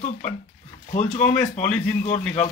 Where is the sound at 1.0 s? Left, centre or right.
Left.